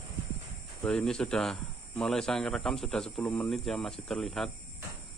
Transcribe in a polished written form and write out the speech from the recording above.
Ini sudah mulai saya rekam sudah 10 menit ya, masih terlihat.